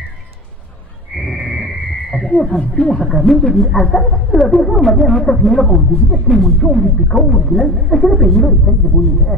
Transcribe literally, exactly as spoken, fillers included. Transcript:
Al Santísimo Sacramento del altar de la Virgen María Nuestra Señora concebida sin manchón de pecado original, es el pedido de.